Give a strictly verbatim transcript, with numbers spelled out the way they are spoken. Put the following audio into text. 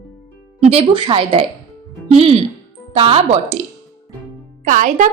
দেবু সায় দেয়, হুম, তা বটে। কায়দা।